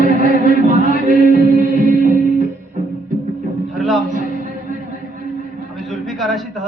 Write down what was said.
ठरलं आमचं, आम्ही जुल्फिकाराशी.